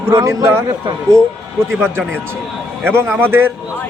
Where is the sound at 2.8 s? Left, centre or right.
Right.